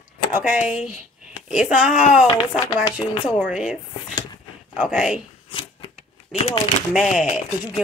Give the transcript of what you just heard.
Okay? It's on hold. Talk about you, Taurus. Okay? These hoes is mad because you get.